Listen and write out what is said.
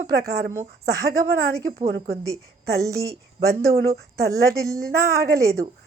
ప్రకారము సహగమనానికి పూనుకుంది. తల్లి, బంధువులు తల్లడిల్లినా ఆగలేదు.